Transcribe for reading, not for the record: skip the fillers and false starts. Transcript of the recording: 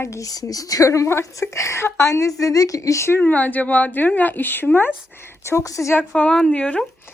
Giysin istiyorum artık. Annesi dedi ki üşür mü acaba diyorum. Ya üşümez. Çok sıcak falan diyorum.